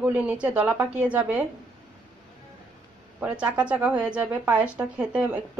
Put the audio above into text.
নিচে দলা পাকিয়ে যাবে, পরে চাকা চাকা হয়ে যাবে, পায়েসটা খেতে একটু।